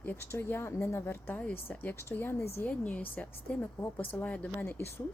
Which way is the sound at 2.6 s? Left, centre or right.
Centre.